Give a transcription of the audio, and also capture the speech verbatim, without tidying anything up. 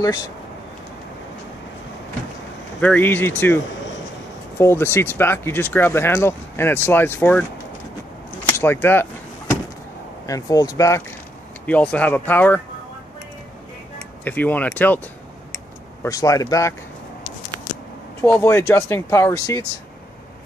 Very easy to fold the seats back. You just grab the handle and it slides forward just like that and folds back. You also have a power if you want to tilt or slide it back. twelve way adjusting power seats.